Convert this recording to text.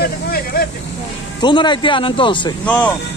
¿Tú no eres haitiano entonces? No.